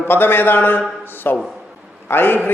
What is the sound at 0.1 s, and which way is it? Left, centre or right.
A man's voice, left.